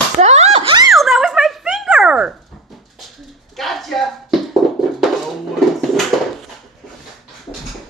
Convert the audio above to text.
Stop! Ow, that was my finger! Gotcha! No one's safe.